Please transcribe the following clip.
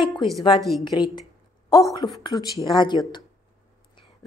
Райко извади игрите. Охлюв включи радиото.